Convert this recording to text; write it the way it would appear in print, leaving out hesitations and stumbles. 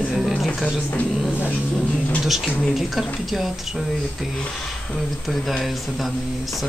Лікар, дошкільний лікар-педіатр, який відповідає за даний.